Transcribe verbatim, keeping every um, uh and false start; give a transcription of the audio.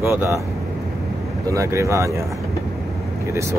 Pogoda do nagrywania, kiedy